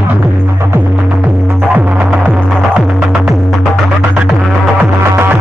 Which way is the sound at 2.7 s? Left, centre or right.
Centre.